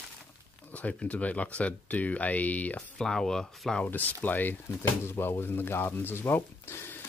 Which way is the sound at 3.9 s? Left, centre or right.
Left.